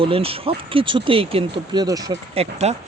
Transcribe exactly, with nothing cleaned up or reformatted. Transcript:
বলেন, সব কিছুতেই কিন্তু প্রিয় দর্শক একটা।